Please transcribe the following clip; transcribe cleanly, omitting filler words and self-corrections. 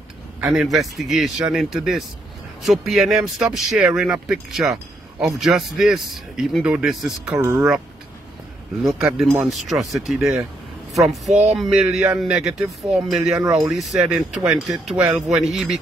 An investigation into this. So PNM, stop sharing a picture of just this, even though this is corrupt. Look at the monstrosity there. From 4 million, negative 4 million, Rowley said in 2012 when he